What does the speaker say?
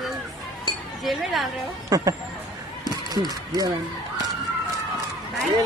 Jail में डाल रहे हो?